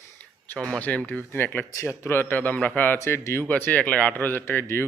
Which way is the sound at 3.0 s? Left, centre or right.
Left.